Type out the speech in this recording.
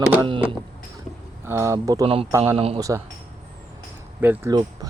Naman, buto ng panga ng usa. Belt loop.